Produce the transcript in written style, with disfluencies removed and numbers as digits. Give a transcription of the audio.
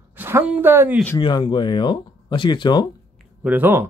상단이 중요한 거예요. 아시겠죠? 그래서